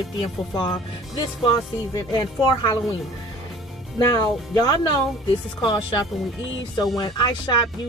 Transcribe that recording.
In for fall, this fall season and for Halloween. Now, y'all know this is called Shopping with Eve, so when I shop, you